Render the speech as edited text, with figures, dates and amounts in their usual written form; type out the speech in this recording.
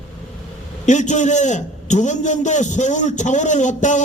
일주일에 2번 정도 서울 창원을 왔다.